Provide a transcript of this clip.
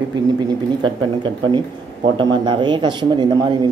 பின்னி பின்னி பின்னி கட் பண்ணி கட் பண்ணி போட்ட மாதிரி நிறைய கஸ்டமர் இந்த மாதிரி.